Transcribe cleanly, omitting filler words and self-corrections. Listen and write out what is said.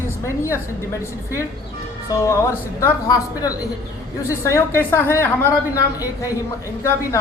Since many years in the medicine field. So our Siddharth Hospital, you see, संयोग कैसा है, हमारा भी नाम एक है, इनका भी नाम।